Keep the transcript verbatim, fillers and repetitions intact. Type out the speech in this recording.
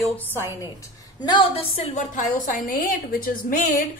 Thiocyanate. Now this silver thiocyanate which is made,